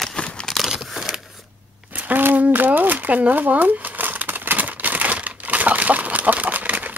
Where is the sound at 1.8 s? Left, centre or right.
Right.